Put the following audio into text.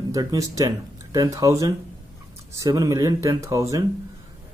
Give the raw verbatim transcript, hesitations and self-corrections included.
That means ten, ten thousand, seven million ten thousand.